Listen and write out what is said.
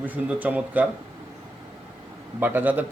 খুবই সুন্দর চমৎকার বাটা যাদের।